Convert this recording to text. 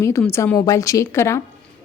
तुमचा mobile check करा.